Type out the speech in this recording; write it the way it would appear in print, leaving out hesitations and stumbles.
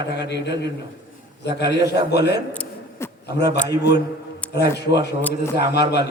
কাটাকাটি এটার জন্য। জাকারিয়া সাহেব বলেন, আমরা ভাই বোন রাত শোয়ার সময় আমার বাড়ি।